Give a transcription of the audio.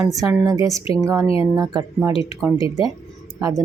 ಸಣ್ಣ ಸಣ್ಣಗೆ spring ಆನಿಯನ್ನ cut ಮಾಡಿ ಇಟ್ಕೊಂಡಿದ್ದೆ. ಅದನ್ನು.